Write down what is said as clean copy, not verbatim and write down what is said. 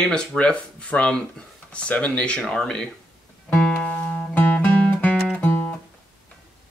Famous riff from Seven Nation Army.